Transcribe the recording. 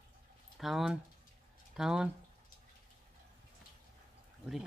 Down, down. 우리.